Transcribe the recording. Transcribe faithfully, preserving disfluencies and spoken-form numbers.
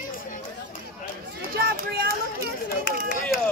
Good job, Bria. Look here, sweetheart.